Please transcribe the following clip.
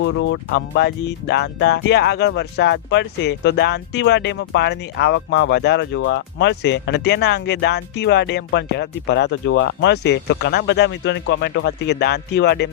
Road, Ambaji, Danta ત્યાં આગળ વરસાદ પડશે તો દાંતીવાડા ડેમમાં પાણીની આવકમાં વધારો જોવા મળશે અને તેના અંગે દાંતીવાડા ડેમ પણ ઝડપથી ભરાતો જોવા મળશે. તો ઘણા બધા મિત્રોની કોમેન્ટો હતી કે દાંતીવાડા ડેમ.